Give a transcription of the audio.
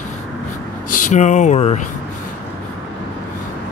Snow or